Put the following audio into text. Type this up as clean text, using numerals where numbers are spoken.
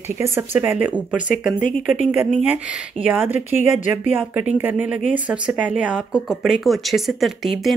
ठीक है, सबसे पहले ऊपर से कंधे की कटिंग करनी है। याद रखिएगा जब भी आप कटिंग करने लगे सबसे पहले आपको कपड़े को अच्छे से तरतीब देना।